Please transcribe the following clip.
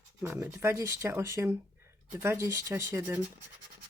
Mamy 28, 27,